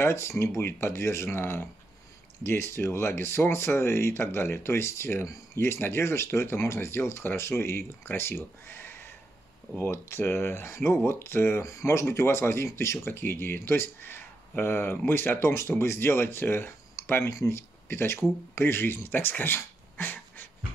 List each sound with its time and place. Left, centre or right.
0.0 s speech: left
11.6 s speech: left